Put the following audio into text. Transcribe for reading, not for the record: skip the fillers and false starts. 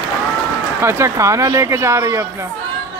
अच्छा खाना लेके जा रही है अपना।